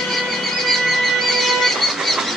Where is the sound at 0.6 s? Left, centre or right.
Centre.